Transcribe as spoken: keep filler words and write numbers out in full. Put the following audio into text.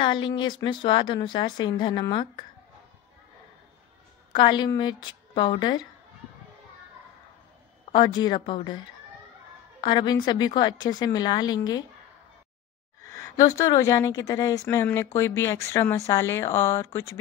डालेंगे इसमें स्वाद अनुसार सेंधा नमक, काली मिर्च पाउडर और जीरा पाउडर, और अब इन सभी को अच्छे से मिला लेंगे। दोस्तों, रोज़ाना की तरह इसमें हमने कोई भी एक्स्ट्रा मसाले और कुछ भी।